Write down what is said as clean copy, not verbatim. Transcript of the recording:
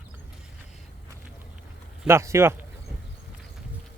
The Shiva.